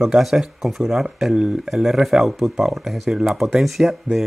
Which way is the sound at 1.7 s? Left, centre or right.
Centre.